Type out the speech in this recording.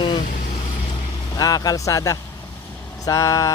Kalsada sa